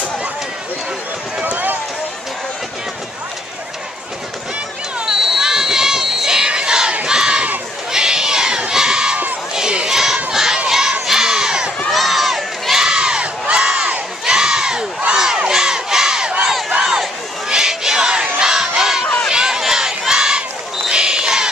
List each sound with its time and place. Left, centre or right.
1.4 s run: right
5.0 s crowd: centre
7.9 s a sound: centre
9.5 s crowd: centre
11.9 s crowd: centre
12.7 s crowd: centre
16.8 s a sound: centre
17.5 s crowd: centre
18.4 s battle cry: centre
18.8 s a sound: centre
19.3 s crowd: centre
20.9 s crow: right